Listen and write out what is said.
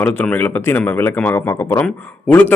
மருத்துவ நன்மைகளை பற்றி நம்ம விளக்கமாக பார்க்க போகிறோம். உளுத்தம்.